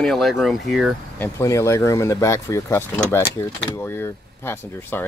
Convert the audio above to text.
Plenty of legroom here and plenty of legroom in the back for your customer back here too, or your passenger, sorry.